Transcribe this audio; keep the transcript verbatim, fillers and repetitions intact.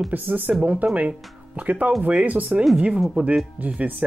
Precisa ser bom também. Porque talvez você nem viva para poder vivenciar.